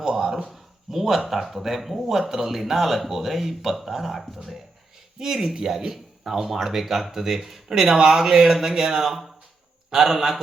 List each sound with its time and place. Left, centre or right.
0.1 s a sound: centre
0.4 s speech: centre
5.2 s speech: centre